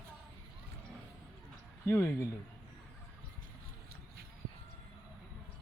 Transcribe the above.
কি হয়ে গেল?